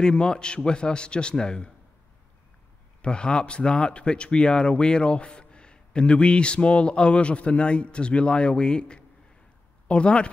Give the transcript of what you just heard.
Much with us just now. Perhaps that which we are aware of in the wee small hours of the night as we lie awake, or that